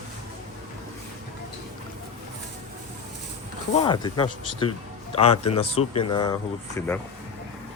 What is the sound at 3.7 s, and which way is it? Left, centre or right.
Speech, centre.